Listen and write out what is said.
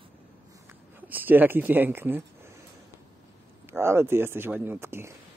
Patrzcie, jaki piękny. Ale ty jesteś ładniutki.